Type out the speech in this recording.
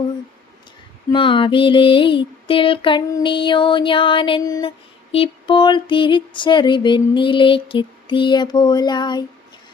മാവിലെ ഇത്തിൽ കണ്ണിയോ ഞാനെന്ന് ഇപ്പോൾ തിരിച്ചറിവെന്നിലേക്കെത്തിയ പോലായി.